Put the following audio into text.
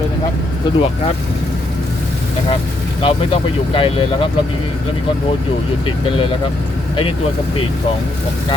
เลยนะครับ สะดวกครับ นะครับ เราไม่ต้องไปอยู่ไกลเลยแล้วครับ เรามี control อยู่ติดกันเลยแล้วครับไอ้นี่ตัว speed ของ